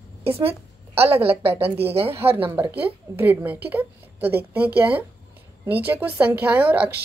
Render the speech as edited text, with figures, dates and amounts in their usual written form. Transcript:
इसमें अलग अलग पैटर्न दिए गए हैं हर नंबर के ग्रिड में, ठीक है। तो देखते हैं क्या है। नीचे कुछ संख्याएं और